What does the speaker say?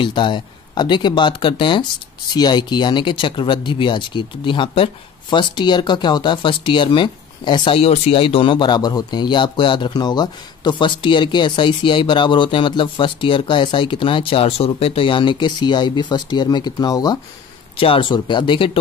मिलता है। अब देखिए बात करते हैं CI की, यानी कि चक्रवृद्धि ब्याज की। तो यहाँ पर फर्स्ट ईयर का क्या होता है, फर्स्ट ईयर में SI और CI दोनों बराबर होते हैं, ये आपको याद रखना होगा। तो फर्स्ट ईयर के SI CI बराबर होते हैं, मतलब फर्स्ट ईयर का SI कितना है 400 रुपये, तो यानी कि CI भी फर्स्ट ईयर में कितना होगा 400 रुपये। अब देखिए।